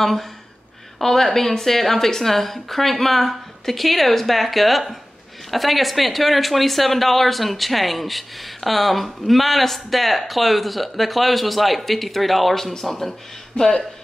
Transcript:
All that being said, I'm fixing to crank my taquitos back up. I think I spent $227 and change, minus that clothes. The clothes was like $53 and something. But